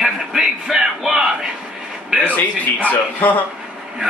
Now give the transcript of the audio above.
Having a big fat wad. This ate pizza.